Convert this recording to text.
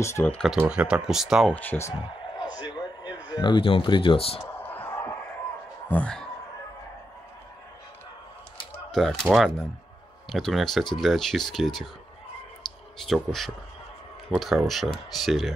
От которых я так устал, честно. Но, видимо, придется. Ой. Так, ладно. Это у меня, кстати, для очистки этих стеклышек. Вот хорошая серия.